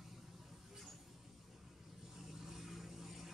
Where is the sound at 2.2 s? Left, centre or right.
Centre.